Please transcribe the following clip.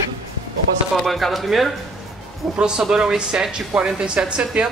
Vamos passar pela bancada primeiro. O processador é um i7 4770.